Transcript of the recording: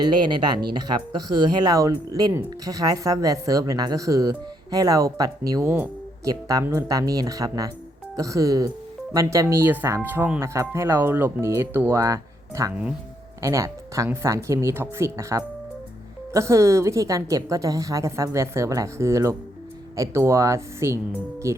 เล่ในด่านนี้นะครับ ก็คือให้เราเล่นคล้ายๆ Subway Surf เลยนะ ก็คือให้เราปัดนิ้วเก็บตามนู่นตามนี่นะครับนะ ก็คือมันจะมีอยู่ 3 ช่องนะครับ ให้เราหลบหนีตัวถังไอเนี่ยถังสารเคมี toxic นะครับ ก็คือวิธีการเก็บก็จะคล้ายๆกับ Subway Surf แหละคือหลบ ไอตัวสิ่งกีด